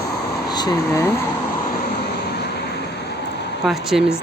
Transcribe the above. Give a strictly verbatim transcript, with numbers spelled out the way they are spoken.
Şöyle bahçemiz.